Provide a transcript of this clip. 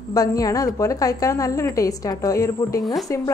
ഭംഗിയാണ്, അതുപോലെ കഴിക്കാൻ നല്ലൊരു ടേസ്റ്റാട്ടോ ഈ ഒരു പുഡിങ്. സിമ്പിൾ.